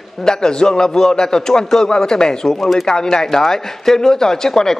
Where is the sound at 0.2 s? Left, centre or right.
Left.